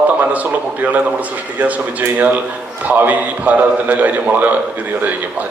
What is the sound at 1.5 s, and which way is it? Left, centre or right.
A man's voice, right.